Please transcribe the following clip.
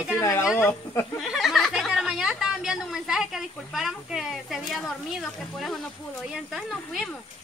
Como a las 6 de la mañana estaba enviando un mensaje que disculpáramos que se había dormido, que por eso no pudo ir. Entonces nos fuimos.